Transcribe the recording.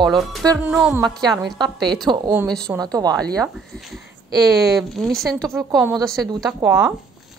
Per non macchiarmi il tappeto ho messo una tovaglia e mi sento più comoda seduta qua.